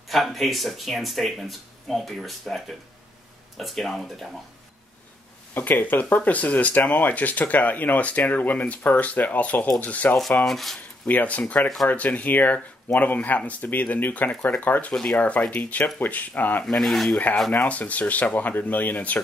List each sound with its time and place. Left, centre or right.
0.1 s speech: centre
5.5 s speech: left
10.4 s speech: centre
11.1 s speech: left
16.6 s speech: centre
17.5 s speech: left